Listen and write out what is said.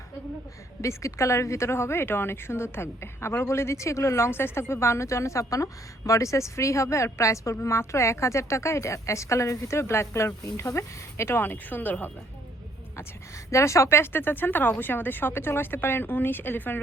Biscuit কালারের ভিতরে হবে, এটা অনেক সুন্দর থাকবে। আবারও বলে দিচ্ছি, এগুলো লং সাইজ থাকবে 52, 54, 56, body size free হবে। আর প্রাইস পড়বে মাত্র 1000 টাকা। এটা অ্যাশ কালারের ভিতরে black colour print হবে, এটা অনেক সুন্দর হবে। আচ্ছা, যারা শপে আসতে চাচ্ছেন তারা অবশ্যই আমাদের শপে চলে আসতে পারেন, 19 এলিফ্যান্ট।